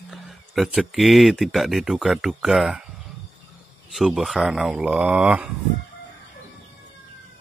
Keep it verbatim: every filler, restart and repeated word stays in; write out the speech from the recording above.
Rezeki tidak diduga-duga. Subhanallah.